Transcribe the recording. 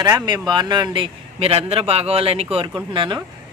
మేము బాగున్నామండి. మీరందరూ బాగోవాలని కోరుకుంటున్నాను.